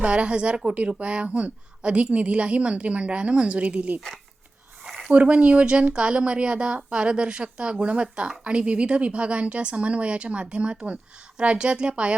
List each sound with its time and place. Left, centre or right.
0.0 s a woman's voice: right
5.1 s a woman's voice: right